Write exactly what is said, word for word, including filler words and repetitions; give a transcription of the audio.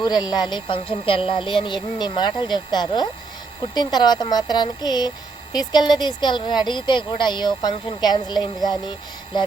ఊరు వెళ్ళాలి, ఫంక్షన్కి వెళ్ళాలి అని ఎన్ని మాటలు చెప్తారు. కుట్టిన తర్వాత మాత్రానికి తీసుకెళ్ళినా తీసుకెళ్ళరు. అడిగితే కూడా అయ్యో ఫంక్షన్ క్యాన్సిల్ అయింది కానీ.